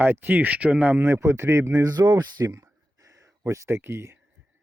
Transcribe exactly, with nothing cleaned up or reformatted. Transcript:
А ті, що нам не потрібні зовсім, ось такі.